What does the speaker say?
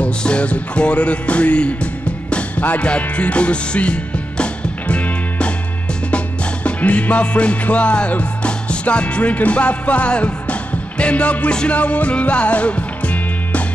Says 2:45. I got people to see. Meet my friend Clive. Start drinking by 5. End up wishing I weren't alive.